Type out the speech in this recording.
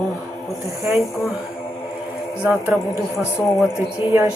Потихеньку. Завтра буду фасовувати ті ящики.